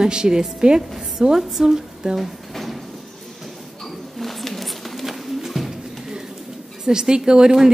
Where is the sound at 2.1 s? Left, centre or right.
Centre.